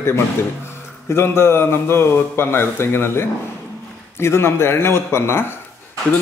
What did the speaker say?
ಮಾಡ್ತೀವಿ. ಇದೊಂದು ನಮ್ಮದು ಉತ್ಪನ್ನ ಇದು ತೆಂಗಿನಲ್ಲಿ. ಇದು ನಮ್ಮದು ಎರಡನೇ ಉತ್ಪನ್ನ. ಇದು.